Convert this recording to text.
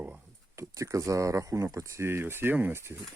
Тут тільки за рахунок цієї ось ємності.